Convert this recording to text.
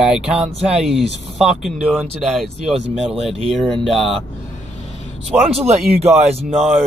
Hey, cunts, how you fucking doing today? It's the Aussie Metalhead here, and just wanted to let you guys know